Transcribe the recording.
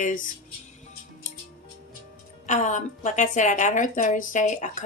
Is like I said, I got her Thursday. I